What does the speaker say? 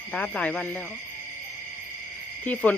ดาบหลายวันแล้ว ที่ฝน